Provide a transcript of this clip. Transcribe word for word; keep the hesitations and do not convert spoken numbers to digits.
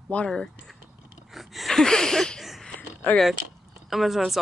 Water. Okay, I'm gonna turn this off.